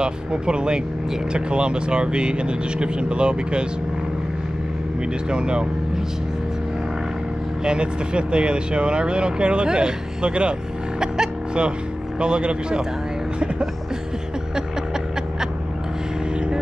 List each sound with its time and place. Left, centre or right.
0.0 s speech: centre
5.3 s speech: centre
7.6 s speech: centre
11.0 s music: centre
12.2 s speech: centre